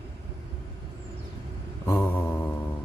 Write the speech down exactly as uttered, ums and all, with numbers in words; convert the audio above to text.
어.